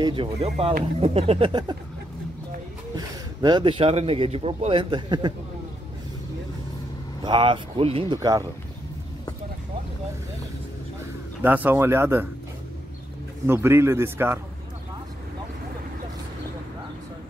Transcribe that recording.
Eu vou de Opala. Não, deixar a Renegade por polenta. Ah, ficou lindo o carro. Dá só uma olhada no brilho desse carro.